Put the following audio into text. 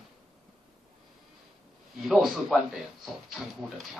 以弱势观点所称呼的强。